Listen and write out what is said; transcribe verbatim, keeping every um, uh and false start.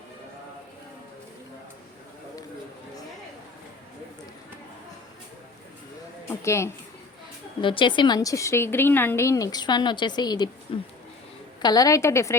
Okay, ఇది వచ్చేసి మంచి శ్రీ గ్రీన్ అండి. నెక్స్ట్ వన్ వచ్చేసి ఇది కలర్ అయితే డిఫరెంట్.